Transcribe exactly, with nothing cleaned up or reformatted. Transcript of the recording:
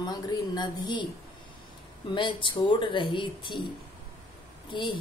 सामग्री नदी में छोड़ रही थी कि।